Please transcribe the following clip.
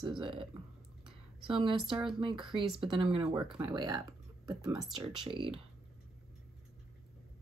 This is it. So I'm gonna start with my crease, but then I'm gonna work my way up with the mustard shade.